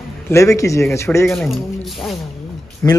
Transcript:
लेवे कीजिएगा, छोड़िएगा नहीं। मिलता है भाई। मिल।